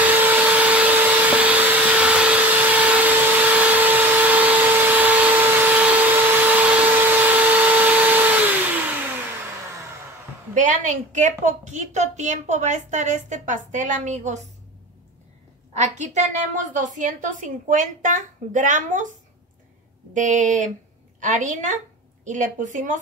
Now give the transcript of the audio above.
Vean en qué poquito tiempo va a estar este pastel, amigos. Aquí tenemos 250 gramos de harina y le pusimos